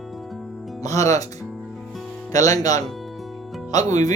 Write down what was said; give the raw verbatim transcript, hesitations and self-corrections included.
ಮಹಾರಾಷ್ಟ್ರ, ತೆಲಂಗಾಣ ಹಾಗೂ ವಿವಿಧ.